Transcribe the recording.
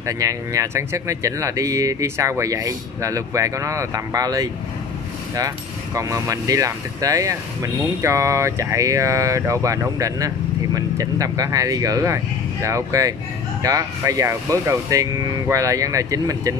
Là nhà sản xuất nó chỉnh là đi sau về dậy là lượt về của nó là tầm 3 ly. Đó. Còn mà mình đi làm thực tế á, mình muốn cho chạy độ bền ổn định á, thì mình chỉnh tầm có 2 ly rưỡi thôi là ok. Đó, bây giờ bước đầu tiên quay lại vấn đề chính, mình chỉnh.